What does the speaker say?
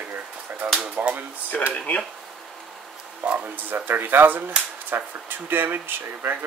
5,000 Bobbins. Go ahead and heal. Bobbins is at 30,000. Attack for 2 damage at your Vanguard.